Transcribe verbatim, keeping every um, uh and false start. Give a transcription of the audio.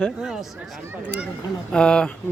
হ্যাঁ, আছে। আহ,